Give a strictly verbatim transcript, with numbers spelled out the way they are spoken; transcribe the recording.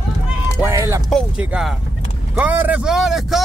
Pues la puchica. ¡Corre, Flores, corre!